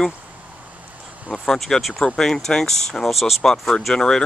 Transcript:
On the front you got your propane tanks and also a spot for a generator.